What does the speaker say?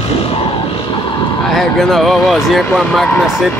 Carregando a vovozinha com a máquina.